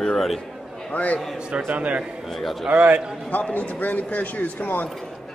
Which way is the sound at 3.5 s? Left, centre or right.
Left.